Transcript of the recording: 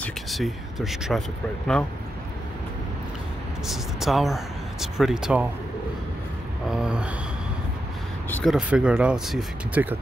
As you can see, there's traffic right now. This is the tower. It's pretty tall. Just gotta figure it out, see if you can take a